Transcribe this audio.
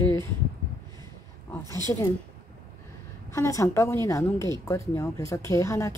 사실은 하나 장바구니 나눈 게 있거든요. 그래서 걔 하나.